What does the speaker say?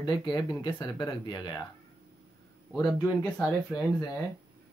Cap इनके sir पे रख दिया गया। और अब जो इनके सारे फ्रेंड्स हैं।